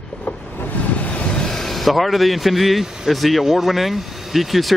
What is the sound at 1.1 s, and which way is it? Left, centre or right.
Vehicle, left.